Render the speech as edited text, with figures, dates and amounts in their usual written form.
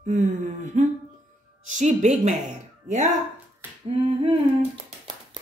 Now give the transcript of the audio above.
Mm-hmm. She big mad. Yeah. Mm-hmm.